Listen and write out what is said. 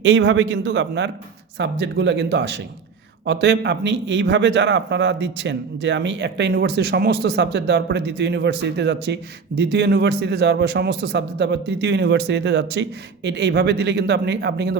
এইভাবে কিন্তু আপনার সাবজেক্টগুলো কিন্তু আসে। অতএব আপনি এইভাবে যারা আপনারা দিচ্ছেন যে আমি একটা ইউনিভার্সিটির সমস্ত সাবজেক্ট দেওয়ার পরে দ্বিতীয় ইউনিভার্সিটিতে যাচ্ছি, দ্বিতীয় ইউনিভার্সিটিতে যাওয়ার পর সমস্ত সাবজেক্ট দেওয়ার পর তৃতীয় ইউনিভার্সিটিতে যাচ্ছি, এইভাবে দিলে কিন্তু আপনি কিন্তু।